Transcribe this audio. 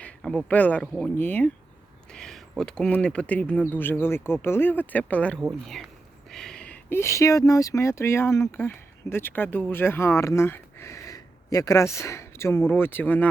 Або пеларгонії. От кому не потрібно дуже великого полива, це пеларгонія. І ще одна ось моя троянка, дочка дуже гарна. Якраз в цьому році вона.